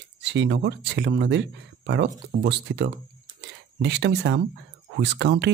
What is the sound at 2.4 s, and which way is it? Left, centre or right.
Speech, right.